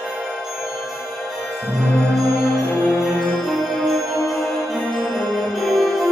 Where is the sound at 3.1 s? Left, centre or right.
Centre.